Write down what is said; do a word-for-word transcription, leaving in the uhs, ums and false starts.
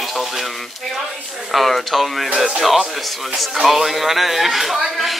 Told him, or told me that the office was calling my name.